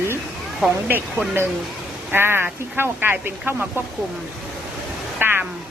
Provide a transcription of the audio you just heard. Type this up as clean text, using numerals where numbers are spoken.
ของเด็กคนหนึ่ง ที่เข้ากลายเป็นเข้ามาควบคุม ตาม